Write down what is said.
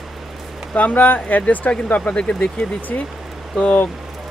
তো আমরা অ্যাড্রেসটা কিন্তু আপনাদেরকে দেখিয়ে দিচ্ছি। তো।